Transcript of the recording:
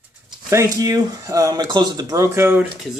Thank you. I'm going to close with the bro code because